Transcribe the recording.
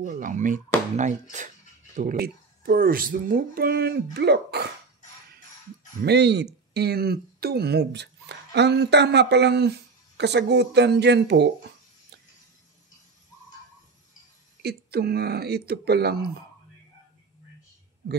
Walang mate of knight. To first move and block. Mate in two moves. Ang tama palang kasagutan dyan po, ito nga, ito palang.